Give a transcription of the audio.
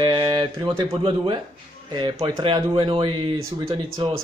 Il primo tempo 2-2, e poi 3-2 noi subito inizio.